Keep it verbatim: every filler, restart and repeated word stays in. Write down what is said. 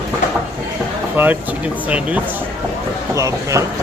Fried chicken sandwich, Club Man.